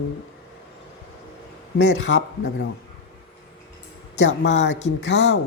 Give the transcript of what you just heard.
แม่ทัพนะพี่น้อง จะมากินข้าว